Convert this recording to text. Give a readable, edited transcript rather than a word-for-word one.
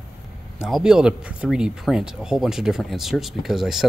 Now I'll be able to 3D print a whole bunch of different inserts because I set